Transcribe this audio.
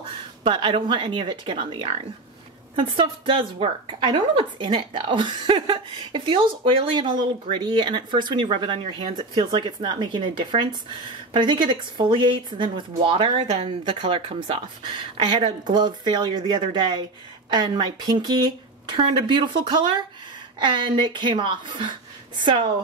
But I don't want any of it to get on the yarn. That stuff does work. I don't know what's in it though. It feels oily and a little gritty, and at first when you rub it on your hands, it feels like it's not making a difference. But I think it exfoliates, and then with water, then the color comes off. I had a glove failure the other day, and my pinky turned a beautiful color, and it came off. So